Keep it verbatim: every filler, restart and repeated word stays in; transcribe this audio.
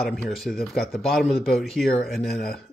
Here. So they've got the bottom of the boat here and then a